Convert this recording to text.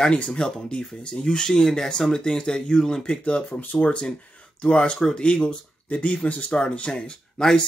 I need some help on defense. And you seeing that some of the things that Hudlin picked up from Schwartz and throughout his career with the Eagles, the defense is starting to change. Now you